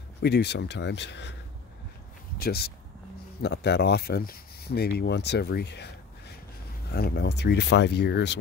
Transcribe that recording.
We do sometimes, just not that often. Maybe once every, I don't know, 3 to 5 years.